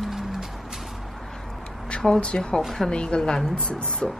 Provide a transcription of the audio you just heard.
超级好看的一个蓝紫色。